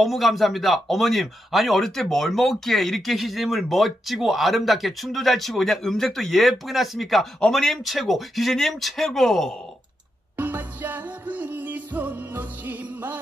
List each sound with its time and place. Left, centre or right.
0.0 s speech: centre
10.3 s music: right